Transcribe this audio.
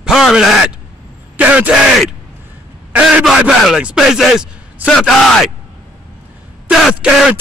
Permanent! Guaranteed! Any bipedaling species except I! Death guaranteed!